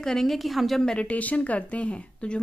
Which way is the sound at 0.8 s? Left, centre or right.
Left.